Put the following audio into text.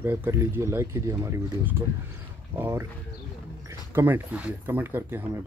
Subscribe कर लीजिए, like कीजिए हमारी वीडियोस को और कमेंट कीजिए। कमेंट करके हमें।